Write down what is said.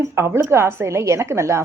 அவளுக்கு ஆசை இல்லை, எனக்கு நல்ல.